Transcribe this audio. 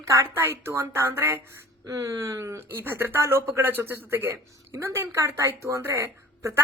ಕಾಡ್ತಾ ಇತ್ತು ಅಂತ ಅಂದ್ರೆ, ಈ ಭದ್ರತಾ ಲೋಪಗಳ ಜೊತೆ ಜೊತೆಗೆ ಇನ್ನೊಂದೇನ್ ಕಾಡ್ತಾ ಇತ್ತು ಅಂದ್ರೆ.